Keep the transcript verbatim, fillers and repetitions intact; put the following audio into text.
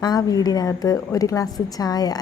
ആ വീടിനകത്ത് ഒരു ഗ്ലാസ് ചായ.